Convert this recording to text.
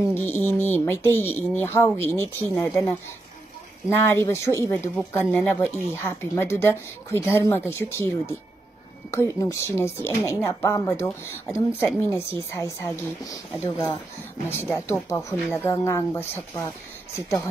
ꯒꯤ ꯏꯅꯤ, ꯃꯩꯇꯩꯒꯤ ꯏꯅꯤ, ꯍꯥꯎꯒꯤ ꯏꯅꯤ ꯊꯤꯅꯗꯅ ꯅꯥꯔꯤꯕ ꯁꯣꯛꯏꯕꯗꯨꯕꯨ ꯀꯟꯅꯅꯕ ꯏ ꯍꯥꯞꯄꯤ꯫ ꯃꯗꯨꯗ ꯑꯩꯈꯣꯏ ꯙꯔꯃ ꯀꯩꯁꯨ ꯊꯤꯔꯨꯗꯦ꯫ ꯑꯩꯈꯣꯏ ꯅꯨꯡꯁꯤꯅꯁꯤ, ꯑꯩꯅ ꯑꯄꯥꯝꯕꯗꯣ ꯑꯗꯨꯝ ꯆꯠꯃꯤꯟꯅꯁꯤ ꯏꯁꯥ ꯏꯁꯥꯒꯤ꯫ ꯑꯗꯨꯒ ꯃꯁꯤꯗ ꯑꯇꯣꯞꯄ ꯍꯨꯜꯂꯒ ꯉꯥꯡꯕ ꯁꯛꯄ ꯁꯤ ꯇꯧꯍꯟ꯫